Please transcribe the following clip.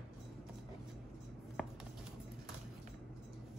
(no speech)